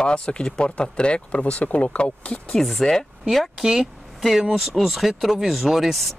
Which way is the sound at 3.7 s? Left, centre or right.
Centre.